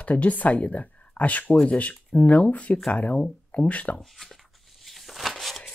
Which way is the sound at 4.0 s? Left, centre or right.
Centre.